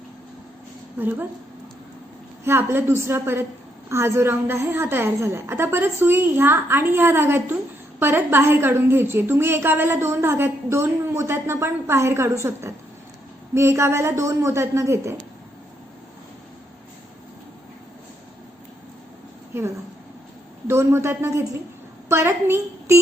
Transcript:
बरोबर. हे आपला दुसरा परत हा जो राऊंड आहे हा तयार झाला आहे. आता परत सुई ह्या आणि ह्या धाग्यातून परत बाहेर काढून घ्यायची आहे. तुम्ही एका वेळेला दोन धाग्यात दोन मोत्यातनं पण बाहेर काढू शकतात. मी एका वेळेला दोन मोत्यातनं घेते. हे बघा, दोन मोत्यातनं घेतली. परत मी 3